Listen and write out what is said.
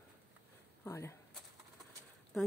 Olha.